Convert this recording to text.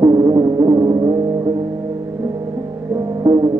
(no speech)